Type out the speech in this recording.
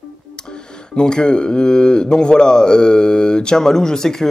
Donc voilà, tiens Malou, je sais que